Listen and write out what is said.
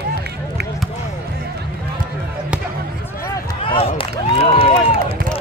Oh, that was really.